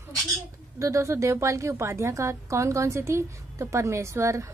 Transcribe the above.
तो दोस्तों देवपाल की उपाधियां का कौन कौन सी थी? तो परमेश्वर,